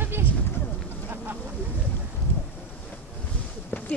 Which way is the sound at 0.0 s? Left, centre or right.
Right.